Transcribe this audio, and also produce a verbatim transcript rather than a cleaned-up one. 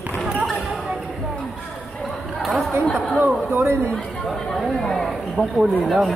Parang kayong tatlo. Ikaw rin eh. Ibang kulay lang.